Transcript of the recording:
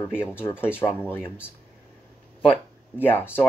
Be able to replace Robin Williams. But yeah, so.